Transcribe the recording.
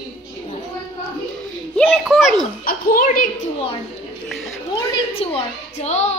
You're recording. According to our dog.